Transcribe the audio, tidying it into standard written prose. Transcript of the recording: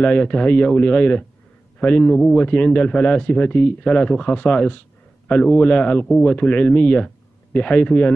لا يتهيأ لغيره. فللنبوة عند الفلاسفة ثلاث خصائص: الأولى القوة العلمية، بحيث.